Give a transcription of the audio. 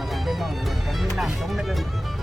ไปมองกันมีน้ำตรงนั้นเลย